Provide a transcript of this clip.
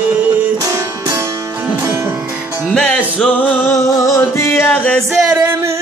Meso dîyaxê zerê mi,